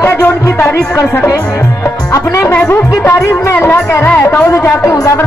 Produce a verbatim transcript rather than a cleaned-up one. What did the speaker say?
जो उनकी तारीफ कर सके? अपने महबूब की तारीफ में अल्लाह कह रहा है, तो चाहती हूँ।